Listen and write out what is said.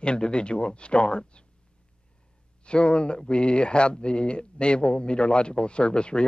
individual storms. Soon we had the Naval Meteorological Service.